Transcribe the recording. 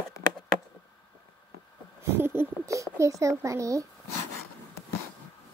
You're so funny.